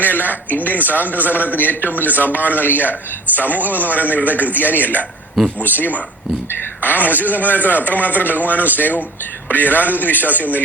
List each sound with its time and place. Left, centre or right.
0.0 s a man's voice: left